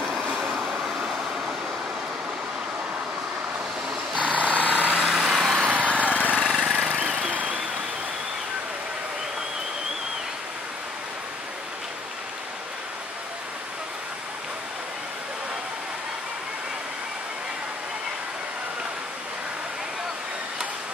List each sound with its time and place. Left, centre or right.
0.6 s vehicle: centre
4.2 s vehicle: right
5.0 s vehicle: centre
5.7 s lawn mower: right
6.6 s a sound: right